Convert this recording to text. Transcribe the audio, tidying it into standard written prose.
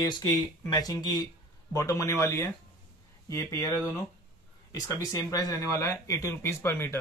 ये इसकी मैचिंग की बॉटम होने वाली है। ये पेयर है दोनों। इसका भी सेम प्राइस रहने वाला है 80 रुपीज़ पर मीटर।